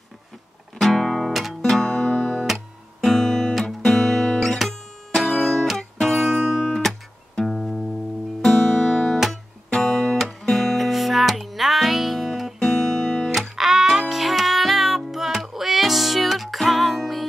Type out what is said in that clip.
Friday night, I can't help but wish you'd call me.